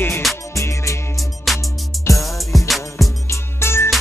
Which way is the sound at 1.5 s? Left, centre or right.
Centre.